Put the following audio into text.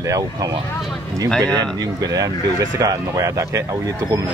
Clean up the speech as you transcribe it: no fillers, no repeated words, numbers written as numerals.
Gɛlɛyaw kan wa? Nin gɛlɛya nin gɛlɛya min bɛ yen, u bɛ se ka nɔgɔya da kɛ aw ye cogo min na.